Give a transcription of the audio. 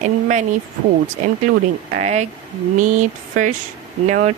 In many foods, including egg, meat, fish, nuts.